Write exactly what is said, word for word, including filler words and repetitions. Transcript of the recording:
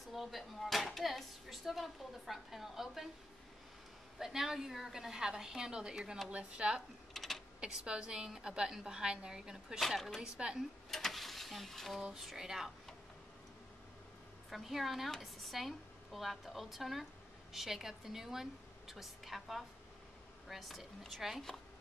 A little bit more like this. You're still gonna pull the front panel open, but now you're gonna have a handle that you're gonna lift up, exposing a button behind there. You're gonna push that release button and pull straight out. From here on out, it's the same. Pull out the old toner, shake up the new one, twist the cap off, rest it in the tray.